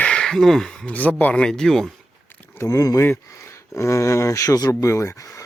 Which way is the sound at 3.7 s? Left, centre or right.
Left.